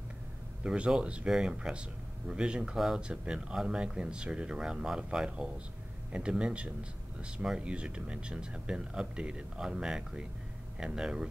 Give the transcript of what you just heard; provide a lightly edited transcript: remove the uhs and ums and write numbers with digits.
The result is very impressive. Revision clouds have been automatically inserted around modified holes, and dimensions, the smart user dimensions, have been updated automatically, and the